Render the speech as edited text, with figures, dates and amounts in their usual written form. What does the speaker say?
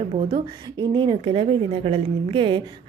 ಹೇಳ್ಬೋದು. ಇನ್ನೇನು ಕೆಲವೇ ದಿನಗಳಲ್ಲಿ ನಿಮಗೆ.